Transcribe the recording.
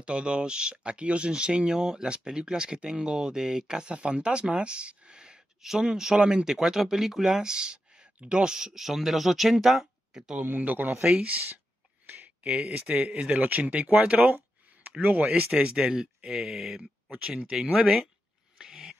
Todos, aquí os enseño las películas que tengo de Cazafantasmas. Son solamente 4 películas, 2 son de los 80, que todo el mundo conocéis, que este es del 84, luego este es del 89,